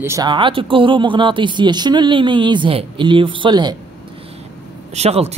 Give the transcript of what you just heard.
الاشعاعات الكهرومغناطيسية شنو اللي يميزها، اللي يفصلها؟ شغلتين.